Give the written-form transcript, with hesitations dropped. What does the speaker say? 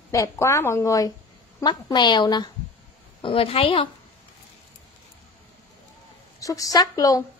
Đẹp quá mọi người. Mắt mèo nè. Mọi người thấy không? Xuất sắc luôn.